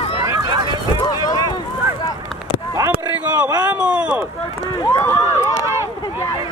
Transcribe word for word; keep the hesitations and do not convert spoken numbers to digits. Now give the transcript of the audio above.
¡Vamos, Rigo! ¡Vamos!